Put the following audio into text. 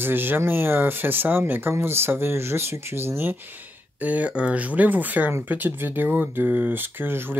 J'ai jamais fait ça, mais comme vous le savez, je suis cuisinier et je voulais vous faire une petite vidéo de ce que je voulais.